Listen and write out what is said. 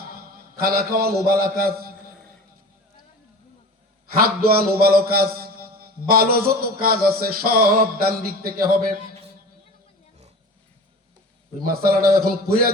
খানা খাওয়ানো ভালো কাজ, হাত ধোয়ানো ভালো কাজ, ভালো যত কাজ আছে সব ডান দিক থেকে হবে। ওই মাসালাটা এখন কইয়া।